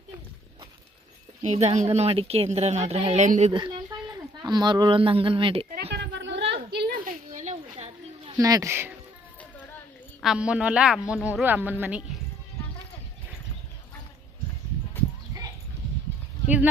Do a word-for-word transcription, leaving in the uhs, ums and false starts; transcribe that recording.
ಇದು ಅಂಗನವಾಡಿ ಕೇಂದ್ರ ನೋಡ್ರಿ, ಹಳ್ಳಿಂದ ಇದು. ಅಮ್ಮವ್ರ ಊರೊಂದು ಅಂಗನವಾಡಿ ನೋಡ್ರಿ. ಅಮ್ಮನ ಹೊಲ, ಅಮ್ಮನ ಊರು, ಅಮ್ಮನ ಮನೆ. ಇದು.